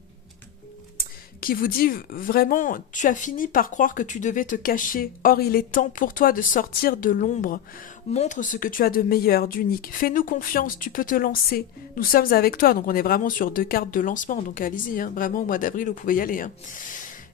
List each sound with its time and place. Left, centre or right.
0.9 s speech: left